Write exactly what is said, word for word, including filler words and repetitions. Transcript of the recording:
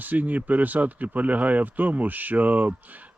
Насінні пересадки полягає в тому, що